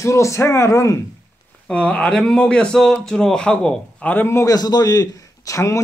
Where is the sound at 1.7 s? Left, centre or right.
Centre.